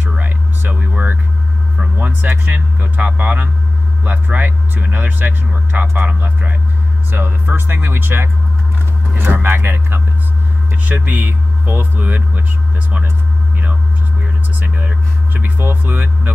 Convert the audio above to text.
To right. So we work from one section, go top, bottom, left, right, to another section, work top, bottom, left, right. So the first thing that we check is our magnetic compass. It should be full of fluid, which this one is, you know, just weird, it's a simulator. It should be full of fluid, no